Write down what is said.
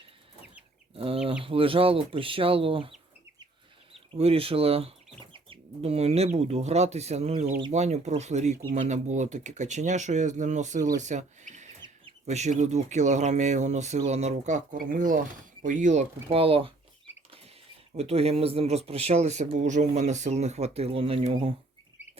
Лежало, пищало. Вирішила, думаю, не буду гратися, ну його в баню. Прошлий рік у мене було таке каченя, що я з ним носилася. Почти до 2 кілограм я його носила на руках, кормила, поїла, купала. В итоге ми з ним розпрощалися, бо вже у мене сил не хватило на нього.